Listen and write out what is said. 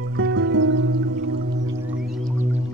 (no speech)